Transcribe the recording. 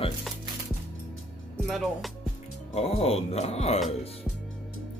Nice. Metal. Oh, nice.